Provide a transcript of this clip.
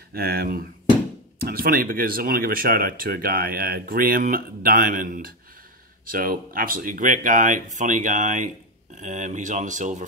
And it's funny because I want to give a shout out to a guy, Graham Diamond. So absolutely great guy, funny guy. He's on the Silver